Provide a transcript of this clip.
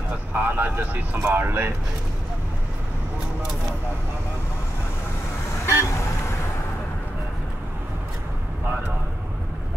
ستھان اج اسیں سنبھال لئے۔